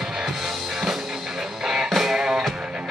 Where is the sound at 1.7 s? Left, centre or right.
Centre.